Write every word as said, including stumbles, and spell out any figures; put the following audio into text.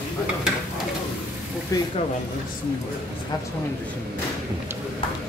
꽃배기값 완성했습니다. 사천 원 주시면 돼요.